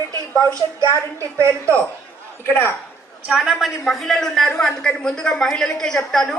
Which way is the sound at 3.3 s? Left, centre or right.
Centre.